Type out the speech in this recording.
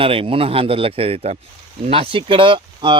आहे, म्हणून हा अंदाज लक्षात यायचा. नाशिककडं.